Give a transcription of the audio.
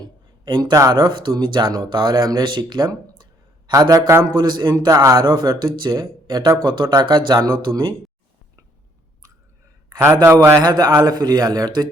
ইনতা আরফ তুমি জানো। তাহলে আমরা শিখলাম হাদা কাম পুলিশ ইনতা আরফ অর্থ হচ্ছে এটা কত টাকা জানো তুমি। হাদা ওয়াহেদ আলফ রিয়াল অর্থ।